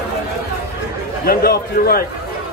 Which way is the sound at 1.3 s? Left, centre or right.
Left.